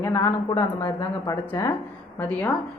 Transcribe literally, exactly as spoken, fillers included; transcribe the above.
நானும் கூட அந்த மாதிரி தாங்க படைத்தேன் மதியம்.